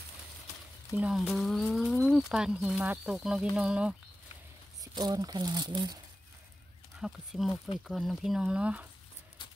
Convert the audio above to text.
พี่น้องเบิ่ง ปานหิมะตกเนาะพี่น้องเนาะ สิอ่อนขนาดนี้ เฮาก็สิหมกไว้ก่อนเนาะพี่น้องเนาะ